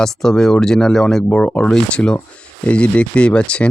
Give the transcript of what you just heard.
বাস্তবে অরিজিনালে অনেক বড়ই ছিল। এই যে দেখতেই পাচ্ছেন।